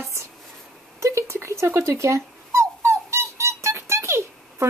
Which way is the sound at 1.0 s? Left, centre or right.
Right.